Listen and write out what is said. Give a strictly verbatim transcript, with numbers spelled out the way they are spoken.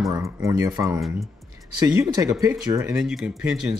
On your phone. See, you can take a picture and then you can pinch and